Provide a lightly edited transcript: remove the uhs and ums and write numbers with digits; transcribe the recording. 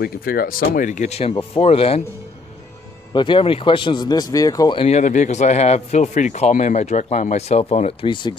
We can figure out some way to get you in before then. But if you have any questions on this vehicle, any other vehicles I have, feel free to call me on my direct line on my cell phone at 360.